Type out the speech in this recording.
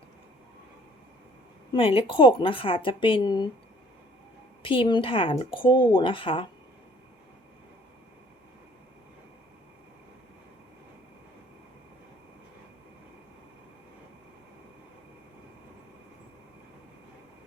หมายเลข6นะคะจะเป็น พิมพ์ฐานคู่นะคะ